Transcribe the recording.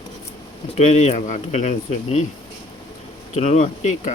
အတွဲလေးရပါအတွဲလဲဆိုရင်ကျွန်တော်တို့က1က